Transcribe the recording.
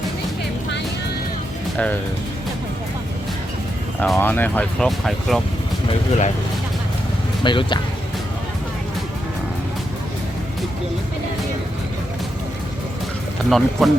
เออ อ๋อ ในหอยครกหอยครกไม่รู้คืออะไร ไม่รู้จัก ถนนคน